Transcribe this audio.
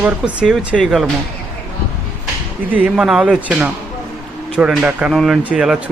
వరకు సేవ్ చేయగలము. ఇది మన ఆలోచన. చూడండి, ఆ కణం నుంచి ఎలా.